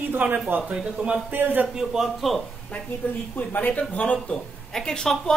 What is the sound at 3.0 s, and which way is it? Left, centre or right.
Speech, left.